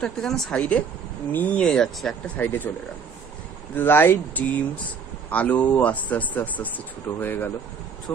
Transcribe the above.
একটা যেন সাইডে মিইয়ে যাচ্ছে, একটা সাইডে চলে গেল। লাইট ডিমস, আলো আস্তে আস্তে আস্তে আস্তে ছোট হয়ে গেল।